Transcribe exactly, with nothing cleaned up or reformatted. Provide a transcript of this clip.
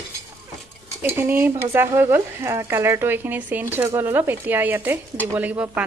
এইখিনি ভজা হৈ গ'ল, কালাৰটো এইখিনি চেঞ্জ হৈ গ'ল অলপ। এতিয়া ইয়াতে দিব লাগিব পানী।